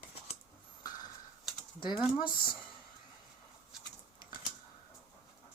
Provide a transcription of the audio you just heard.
Дивимось.